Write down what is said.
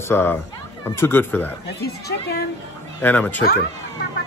I'm too good for that. Because he's chicken. And I'm a chicken.